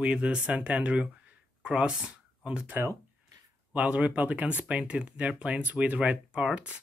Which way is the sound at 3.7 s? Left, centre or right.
Right.